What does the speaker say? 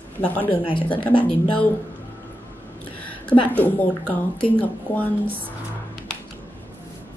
Và con đường này sẽ dẫn các bạn đến đâu? Các bạn tụ 1 có King of Wands.